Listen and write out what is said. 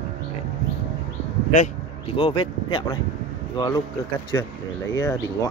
Đấy. Đây thì có vết thẹo này, có lúc cắt trượt để lấy đỉnh ngọn.